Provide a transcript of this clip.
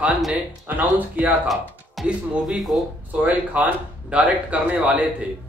खान ने अनाउंस किया था। इस मूवी को सोहेल खान डायरेक्ट करने वाले थे।